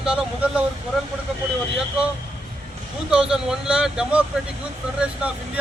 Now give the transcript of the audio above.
இருந்தாலும் முதல்ல ஒரு குரல் கொடுக்கக்கூடிய ஒரு இயக்கம் 2001ல Democratic Youth Federation of India.